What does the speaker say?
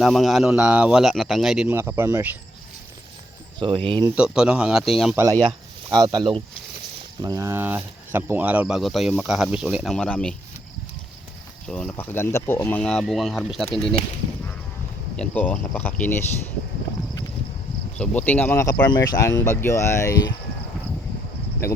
Na mga ano na wala, natangay din mga ka-farmers. So hihinto to no ang ating ampalaya, talong. Mga 10 araw bago tayo makaharvest ulit ng marami. So napakaganda po ang mga bungang harvest natin din eh. Yan po, oh, napakakinis. So buti nga mga ka-farmers, ang bagyo ay.